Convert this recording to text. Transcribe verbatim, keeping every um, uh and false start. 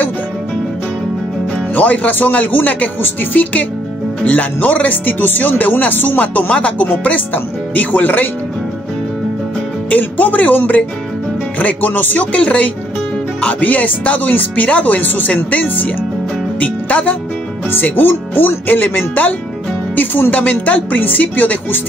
Deuda. No hay razón alguna que justifique la no restitución de una suma tomada como préstamo, dijo el rey. El pobre hombre reconoció que el rey había estado inspirado en su sentencia, dictada según un elemental y fundamental principio de justicia.